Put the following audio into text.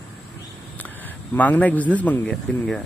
मांगना एक बिजनेस बन गया।